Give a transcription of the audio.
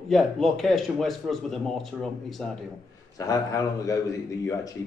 Yeah, location-wise for us with a motorhome, it's ideal. So how long ago was it that you actually